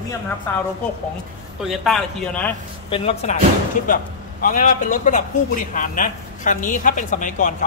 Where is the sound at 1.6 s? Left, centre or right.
Centre.